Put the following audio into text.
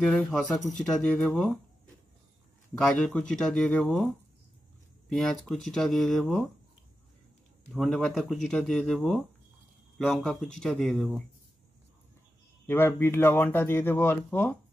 শসা কুচিটা দিয়ে দেব, গাজর কুচিটা দিয়ে দেব, পেঁয়াজ কুচিটা দিয়ে দেব, ধনে পাতা কুচিটা দিয়ে দেব, লঙ্কা কুচিটা দিয়ে দেব। এবার বিট লবণটা দিয়ে দেবো অল্প।